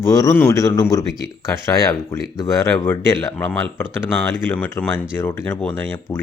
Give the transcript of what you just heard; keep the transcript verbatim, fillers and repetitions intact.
വെറും നൂറ്റി തൊണ്ണൂറ് റുപ്യക്ക് കഷായ ആവിക്കുളി. ഇത് വേറെ എവിടെയല്ല, നമ്മളെ മലപ്പുറത്തൊരു നാല് കിലോമീറ്റർ മഞ്ചേരി റോട്ടിങ്ങനെ പോകുന്ന കഴിഞ്ഞാൽ പുളി.